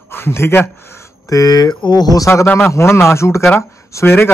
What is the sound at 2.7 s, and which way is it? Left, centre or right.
Speech, left.